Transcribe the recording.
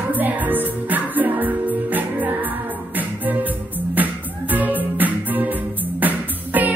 Dance and turn around.